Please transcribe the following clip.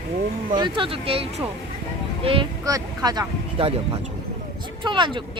엄마. 1초 줄게, 1초. 1, 끝. 가자. 기다려봐 좀. 10초만 줄게.